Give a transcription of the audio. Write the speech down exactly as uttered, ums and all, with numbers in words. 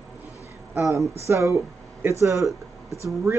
Um, so it's a it's a really